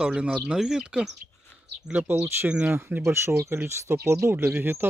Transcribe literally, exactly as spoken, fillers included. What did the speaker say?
Оставлена одна ветка для получения небольшого количества плодов для вегетации.